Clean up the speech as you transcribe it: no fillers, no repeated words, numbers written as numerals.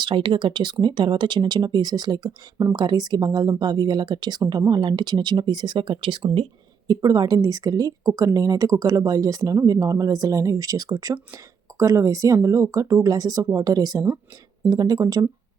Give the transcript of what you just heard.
స్ట్రైట్గా కట్ చేసుకుని తర్వాత చిన్న చిన్న పీసెస్, లైక్ మనం కర్రీస్కి బంగాళదుంప అవి ఇవి ఎలా కట్ చేసుకుంటామో అలాంటి చిన్న చిన్న పీసెస్గా కట్ చేసుకోండి. ఇప్పుడు వాటిని తీసుకెళ్ళి కుక్కర్, నేనైతే కుక్కర్లో బాయిల్ చేస్తున్నాను, మీరు నార్మల్ వెజల్ అయినా యూస్ చేసుకోవచ్చు. కుక్కర్లో వేసి అందులో ఒక 2 glasses of water వేసాను. ఎందుకంటే కొంచెం